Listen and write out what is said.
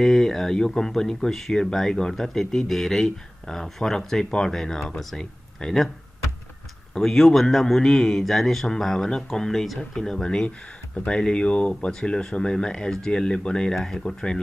यो कम्पनीको share by गर्दा त्यति धेरै फरक चाहिँ पर्दैन अब चाहिँ, हैन। अब योभन्दा मुनि जाने सम्भावना कम नै छ, किनभने तपाईले यो पछिल्लो समयमा एचडिएलले बनाइराखेको ट्रेन्ड।